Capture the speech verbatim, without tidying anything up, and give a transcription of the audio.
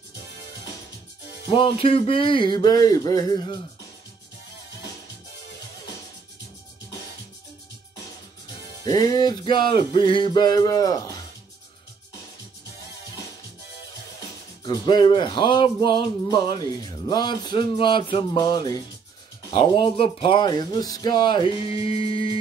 Want to be, baby. It's gotta be, baby. 'Cause, baby, I want money, lots and lots of money. I want the pie in the sky.